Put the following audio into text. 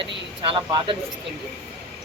అని చాలా బాధ అనిపిస్తుంది.